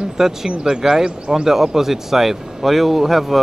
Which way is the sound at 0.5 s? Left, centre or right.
Right.